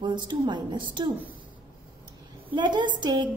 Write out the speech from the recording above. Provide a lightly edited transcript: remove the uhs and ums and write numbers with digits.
Equals to minus 2. Let us take